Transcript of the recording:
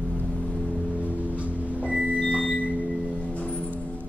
(no speech)